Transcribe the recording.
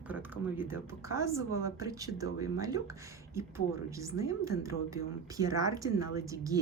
В короткому відео показувала причудовий малюк, і поруч з ним дендробіум П'єрарді на.